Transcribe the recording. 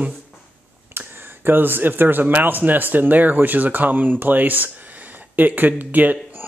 Because if there's a mouse nest in there, which is a common place, it could get